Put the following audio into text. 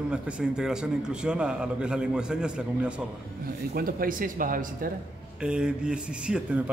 Una especie de integración e inclusión a lo que es la lengua de señas y la comunidad sorda. ¿Y cuántos países vas a visitar? 17 me parece.